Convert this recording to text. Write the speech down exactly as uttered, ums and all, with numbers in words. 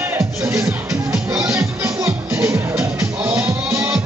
C'est qui ça? Le gars, tu fais quoi? Oh.